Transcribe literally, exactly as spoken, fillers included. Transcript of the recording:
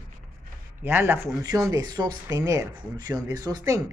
Ya, la función de sostener, función de sostén.